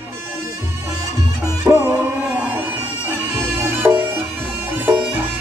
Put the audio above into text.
(no speech)